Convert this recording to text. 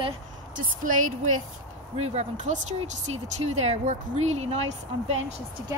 Displayed with rhubarb and custard. You see the two there work really nice on benches together.